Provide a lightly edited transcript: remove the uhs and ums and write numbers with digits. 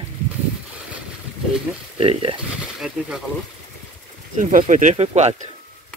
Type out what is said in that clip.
Três, né? Três, é. É três que ela falou? Se não foi três, foi quatro.